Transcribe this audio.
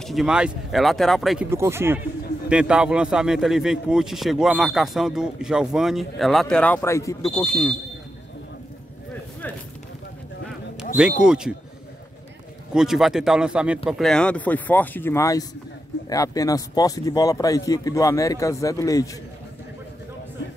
Demais, é lateral para a equipe do Coxinha. Tentava o lançamento ali, vem Cuti, chegou a marcação do Giovani, é lateral para a equipe do Coxinha. Vem Cuti. Cuti vai tentar o lançamento para o Cleandro, foi forte demais. É apenas posse de bola para a equipe do América Zé do Leite.